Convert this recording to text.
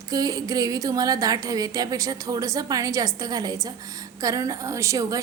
Gravy तुम्हाला दाट हवी आहे त्यापेक्षा थोडंसं पाणी जास्त घालायचं, कारण शेवगा.